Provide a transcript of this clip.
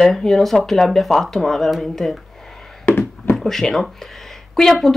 Io non so chi l'abbia fatto, ma veramente osceno. Qui appunto.